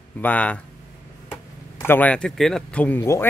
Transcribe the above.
Và dòng này là thiết kế là thùng gỗ.